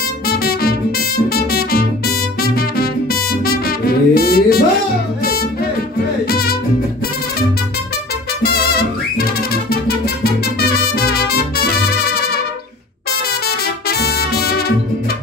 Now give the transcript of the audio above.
¡Eso!